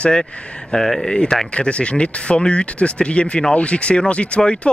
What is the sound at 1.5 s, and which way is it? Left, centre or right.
Speech, left.